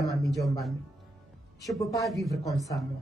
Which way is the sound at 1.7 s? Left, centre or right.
Centre.